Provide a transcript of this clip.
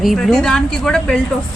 ప్రతి దానికి కూడా బెల్ట్.